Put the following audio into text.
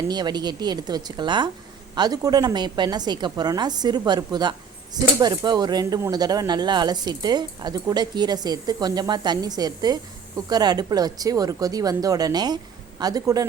தண்ணியை வடிகட்டி எடுத்து வச்சுக்கலாம். அது கூட நம்ம இப்போ என்ன சேர்க்க போகிறோன்னா சிறுபருப்பு தான். சிறுபருப்பை ஒரு 2-3 தடவை நல்லா அலசிட்டு அது கூட கீரை சேர்த்து கொஞ்சமாக தண்ணி சேர்த்து குக்கரை அடுப்பில் வச்சு ஒரு கொதி வந்த உடனே அது கூட.